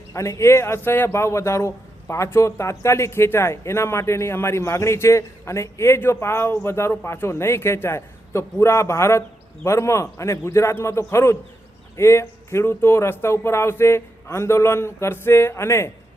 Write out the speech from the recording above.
અને એ અસહ્ય ભાવ વધારો પાછો તાત્કાલિક ખેંચાય એના માટેની અમારી માગણી છે. અને એ જો ભાવ વધારો પાછો નહીં ખેંચાય તો પૂરા ભારતભરમાં અને ગુજરાતમાં તો ખરું જ એ ખેડૂતો રસ્તા ઉપર આવશે, આંદોલન કરશે અને